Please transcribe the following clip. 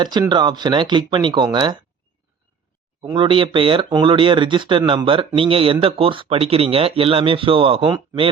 சர்ச்ன்ற ஆப்ஷனை கிளிக் பண்ணிக்கோங்க. உங்களுடைய பெயர், உங்களுடைய ரிஜிஸ்டர் நம்பர், நீங்கள் எந்த கோர்ஸ் படிக்கிறீங்க எல்லாமே ஷோ ஆகும்.